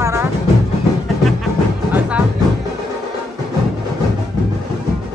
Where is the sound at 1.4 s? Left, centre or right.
Centre.